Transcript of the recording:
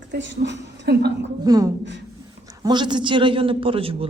Фактично однаково. Ну, може, це ті райони поруч були.